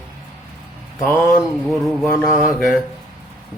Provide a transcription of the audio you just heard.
தான் ஒருவனாக.